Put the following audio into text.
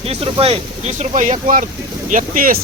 30 रुपये, 30 रुपये, एक वार 31.